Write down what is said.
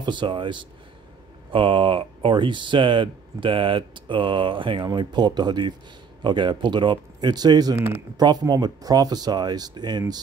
Prophesized, or he said that, hang on, let me pull up the hadith. Okay, I pulled it up. It says in Prophet Muhammad prophesized in